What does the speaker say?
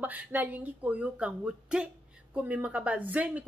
Nalingi koyoka yango te. Komemaka bazemi.